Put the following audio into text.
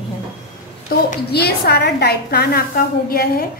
तो ये सारा डाइट प्लान आपका हो गया है।